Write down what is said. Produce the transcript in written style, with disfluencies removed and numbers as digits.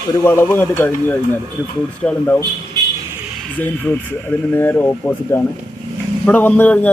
ഒരു വളവ് കണ്ട് കഴിഞ്ഞ് കഴിഞ്ഞാൽ ഒരു ഫ്രൂട്ട് സ്റ്റാൾ ഉണ്ടാവും, ജെയിൻ ഫ്രൂട്ട്സ്. അതിന് നേരെ ഓപ്പോസിറ്റാണ്. ഇവിടെ വന്നു കഴിഞ്ഞാൽ.